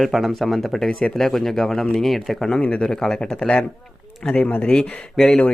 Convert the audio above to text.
பணம் சம்மந்தப்பட்ட விஷயத்தில் கொஞ்சம் கவனம் நீங்கள் எடுத்துக்கணும் இந்த ஒரு காலகட்டத்தில். அதே மாதிரி வேலையில் ஒரு